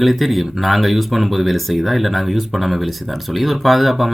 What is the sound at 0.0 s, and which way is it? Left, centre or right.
Speech, centre.